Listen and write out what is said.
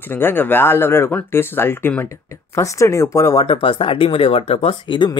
இங்கே வேற லெவலில் இருக்கும், taste ultimate. First நீங்கள் போகிற வாட்டர் ஃபால்ஸ் தான் அடிமலை வாட்டர் ஃபால்ஸ். இது.